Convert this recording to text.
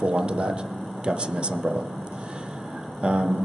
Fall under that GovCMS umbrella.